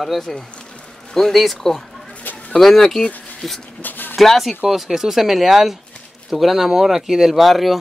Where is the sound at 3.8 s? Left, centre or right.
Left.